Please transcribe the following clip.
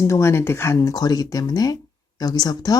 진동하는 데 간 거리기 때문에 여기서부터.